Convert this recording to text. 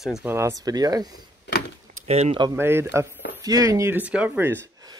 Since my last video, and I've made a few new discoveries.